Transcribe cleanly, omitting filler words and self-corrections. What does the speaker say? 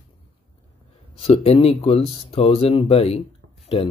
So n equals 1000 by 10.